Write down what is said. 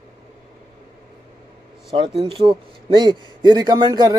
350 नहीं, ये रिकमेंड कर रहे।